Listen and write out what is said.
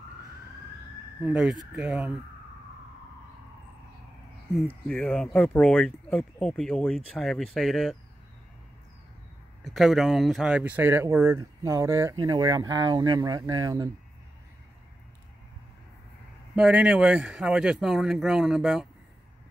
Those opioids, however you say that. The codons, however you say that word, and all that. Anyway, I'm high on them right now. But anyway, I was just moaning and groaning about.